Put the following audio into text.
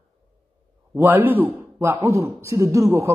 Waalidu waa cudur sida durigoo.